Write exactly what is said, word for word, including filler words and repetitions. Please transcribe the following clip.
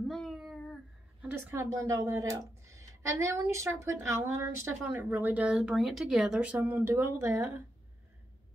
There. I just kind of blend all that out. And then when you start putting eyeliner and stuff on, it really does bring it together. So I'm gonna do all that.